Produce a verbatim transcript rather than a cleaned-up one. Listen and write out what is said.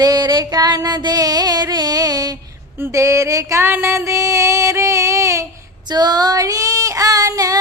दे रे कान दे रे, दे रे कान दे रे चोळी.